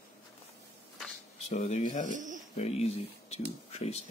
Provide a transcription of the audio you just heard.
So there you have it. Very easy to trace.